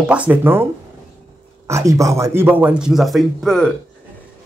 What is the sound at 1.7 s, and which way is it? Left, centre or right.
Speech, centre.